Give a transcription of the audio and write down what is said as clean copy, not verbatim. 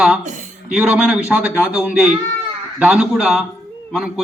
తీవ్రమైన విషాద గాథ ఉంది. దాన్ని కూడా మనం.